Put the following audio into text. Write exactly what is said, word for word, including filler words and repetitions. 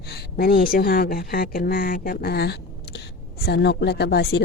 มื้อนี้ซุมเฮาก็พากันมากับอ่า สาวนกและก็บ่าวศิ